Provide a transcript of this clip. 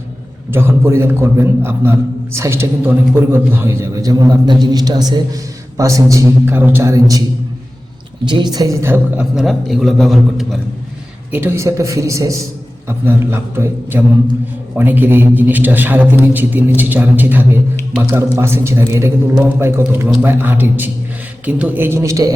যখন পরিধান করবেন আপনার সাইজটা কিন্তু অনেক পরিবর্তন হয়ে যাবে। যেমন আপনার জিনিসটা আছে 5 ইঞ্চি, কারো 4 ইঞ্চি, যেই সাইজে থাকুক আপনারা এগুলো ব্যবহার করতে পারেন। এটা হচ্ছে একটা ফ্রি সাইজ আপনার লাভটয়। যেমন অনেকের এই জিনিসটা 3.5 ইঞ্চি, 3 ইঞ্চি, 4 ইঞ্চি থাকে বা কারো 5 ইঞ্চি থাকে। এটা কিন্তু লম্বায় কত? লম্বায় 8 ইঞ্চি। কিন্তু এই জিনিসটা।